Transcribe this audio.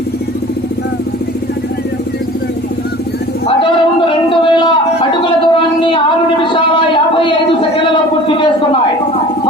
10వ రౌండ్ 2000 అడుగుల దూరాన్ని 6 నిమిషాల 55 సెకండ్లలో పూర్తి చేసుకున్నాయి.